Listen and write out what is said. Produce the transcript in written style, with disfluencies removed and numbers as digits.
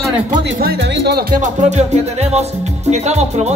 En Spotify también todos los temas propios que tenemos, que estamos promocionando.